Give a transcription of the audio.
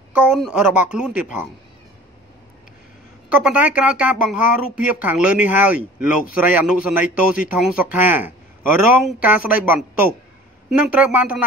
កូនរបស់ខ្លួនទៀតផង។ ក៏ប៉ុន្តែក្រោយការបង្ហោះរូបភាពខាងលើនេះហើយ លោកស្រីអនុសេនីយ៍តូស៊ីថុងសុខារងការស្ដីបន្ទោស និងត្រូវបានថ្នាក់